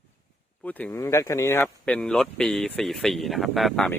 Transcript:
พูดถึงแดดคันนี้นะครับ เป็นรถปี 44 นะครับถ้าตามเอก